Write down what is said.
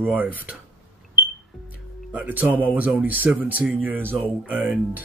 Arrived. At the time I was only 17 years old and